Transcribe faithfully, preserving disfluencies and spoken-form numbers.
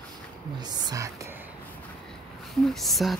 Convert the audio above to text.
Мой сад. Мой сад.